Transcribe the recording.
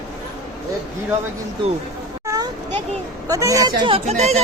ভিড় হবে কিন্তু। দেখি কোথায় যাচ্ছ? কোথায়?